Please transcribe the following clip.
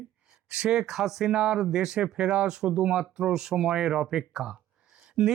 শেখ হাসিনার দেশে ফেরা শুধুমাত্র সময়ের অপেক্ষা।